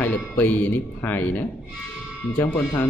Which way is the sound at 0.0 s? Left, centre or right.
Left.